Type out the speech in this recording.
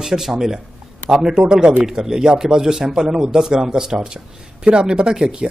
शामिल है, आपने टोटल का वेट कर लिया, या आपके पास जो सैंपल है ना वो 10 ग्राम का स्टार्च है। फिर आपने पता क्या किया?